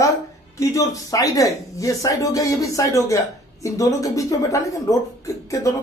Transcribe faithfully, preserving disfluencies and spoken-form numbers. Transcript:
की जो साइड है, ये साइड हो गया, ये भी साइड हो गया, इन दोनों के बीच में बैठा, लेकिन रोड के दोनों।